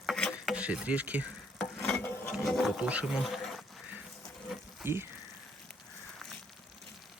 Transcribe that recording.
Ще трішки протушимо і.